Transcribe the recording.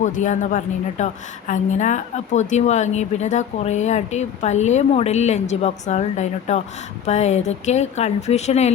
പൊതിയാന്ന് പറഞ്ഞിരുന്നു കേട്ടോ. അങ്ങനെ പൊതി വാങ്ങി. പിന്നെ ഇതാ കുറേ പല മോഡൽ ലഞ്ച് ബോക്സുകളുണ്ടായിരുന്നു കേട്ടോ. അപ്പോൾ ഏതൊക്കെ കൺഫ്യൂഷൻ.